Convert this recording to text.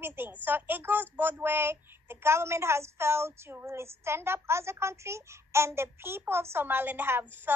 Everything. So it goes both way. The government has failed to really stand up as a country, and the people of Somaliland have failed.